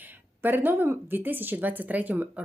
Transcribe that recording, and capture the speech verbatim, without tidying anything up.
Перед новим дві тисячі двадцять третім.